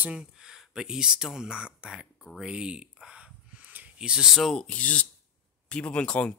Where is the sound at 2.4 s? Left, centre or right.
Centre.